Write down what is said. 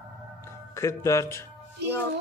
44. Yok.